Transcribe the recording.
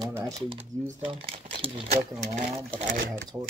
Want to actually use them. She was joking around, but I had told.